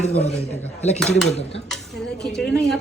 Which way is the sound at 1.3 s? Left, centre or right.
Left.